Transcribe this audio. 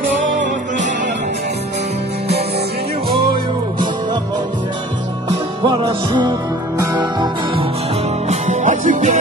Синевою наполнять парашют. А теперь.